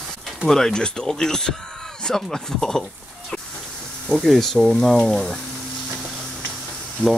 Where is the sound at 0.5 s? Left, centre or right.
Centre.